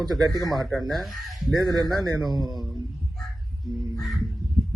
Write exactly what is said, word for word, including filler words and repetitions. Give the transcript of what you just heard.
కొంచెం గట్టిగా మాట్లాడినా, లేదు లేనా నేను. మ్,